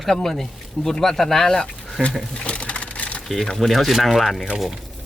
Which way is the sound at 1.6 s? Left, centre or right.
Left.